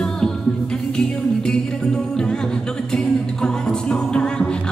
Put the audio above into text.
다른 귀여운 애들하고 놀아. 너 같은 애들과 같이 놀아.